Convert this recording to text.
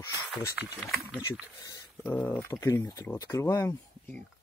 Простите, значит, по периметру открываем и.